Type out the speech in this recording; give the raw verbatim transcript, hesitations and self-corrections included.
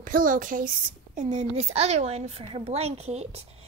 Pillowcase, and then this other one for her blanket.